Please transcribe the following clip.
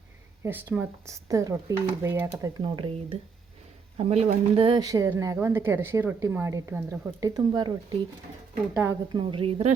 ಎಷ್ಟು ಮಸ್ತ್ ರೊಟ್ಟಿ ಬೇಯಾಕತೈತಿ ನೋಡ್ರಿ ಇದು. ಆಮೇಲೆ ಒಂದು ಶೇರ್ನ್ಯಾಗ ಒಂದು ಕೆರಶಿ ರೊಟ್ಟಿ ಮಾಡಿಟ್ವಿ ಅಂದ್ರೆ ಹೊಟ್ಟೆ ತುಂಬ ರೊಟ್ಟಿ ಊಟ ಆಗುತ್ತೆ ನೋಡ್ರಿ. ಇದ್ರ.